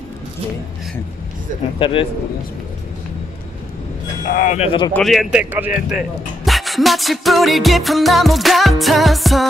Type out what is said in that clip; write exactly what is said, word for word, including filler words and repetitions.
Sí. Buenas tardes. Ah, me agarró corriente, corriente. 마치 뿌리 깊은 나무 같아서.